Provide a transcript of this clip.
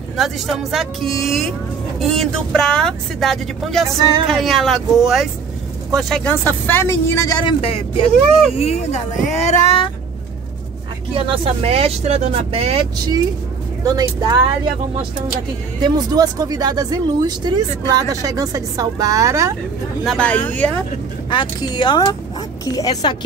Nós estamos aqui indo para a cidade de Pão de Açúcar, em Alagoas, com a chegança feminina de Arembepe. Aqui, galera. Aqui a nossa mestra, Dona Beth, Dona Idália, vamos mostrando aqui. Temos duas convidadas ilustres lá da Chegança de Saubara, na Bahia. Aqui, ó. Aqui, essa aqui.